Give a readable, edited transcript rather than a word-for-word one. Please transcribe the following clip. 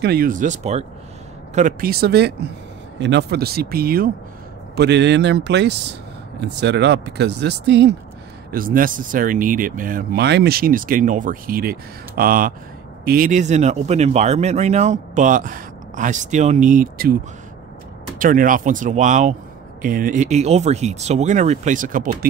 Gonna use this part, cut a piece of it, enough for the CPU, put it in there in place and set it up, because this thing is necessary, needed, man. My machine is getting overheated. It is in an open environment right now, but I still need to turn it off once in a while, and it overheats. So we're gonna replace a couple things.